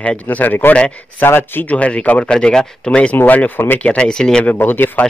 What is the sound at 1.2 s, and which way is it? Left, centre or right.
Speech, left.